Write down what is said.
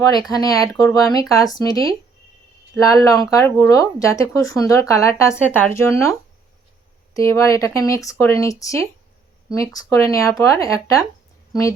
পর এখানে অ্যাড করব আমি কাশ্মীরি লাল লঙ্কার গুঁড়ো, যাতে খুব সুন্দর কালারটা আসে তার জন্য। তো এবার এটাকে মিক্স করে নিচ্ছি। মিক্স করে নেওয়ার পর একটা।